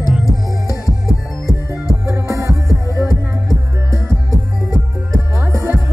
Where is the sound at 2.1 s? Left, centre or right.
Right.